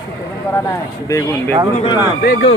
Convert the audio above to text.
বেগুন বেগুন বেগুন।